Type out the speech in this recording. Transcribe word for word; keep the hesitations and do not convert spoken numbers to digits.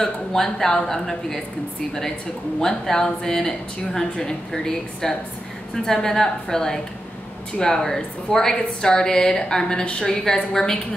Took one thousand, I don't know if you guys can see, but I took one thousand two hundred thirty-eight steps since I've been up for like two hours. Before I get started, I'm gonna show you guys, we're making